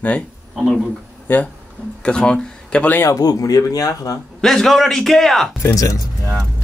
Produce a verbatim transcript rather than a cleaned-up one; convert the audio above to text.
Nee? Andere broek. Ja? Ik had gewoon... Ik heb alleen jouw broek, maar die heb ik niet aangedaan. Let's go naar de Ikea! Vincent. Ja.